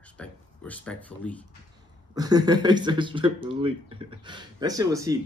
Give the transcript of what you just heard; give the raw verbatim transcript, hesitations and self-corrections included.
Respect, respectfully. Respectfully. That shit was heat.